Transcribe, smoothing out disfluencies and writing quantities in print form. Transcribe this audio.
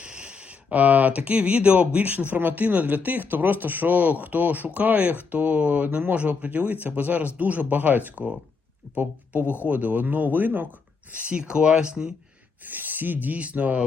Таке відео більш інформативне для тих, хто просто хто шукає, хто не може оприділитися, бо зараз дуже багатько повиходило новинок, всі класні, всі дійсно.